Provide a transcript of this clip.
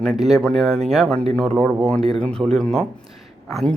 என்ன டிலே பண்ணிடாதீங்க, வண்டி இன்னொரு லோடு போக வேண்டியிருக்குன்னு சொல்லியிருந்தோம். 5.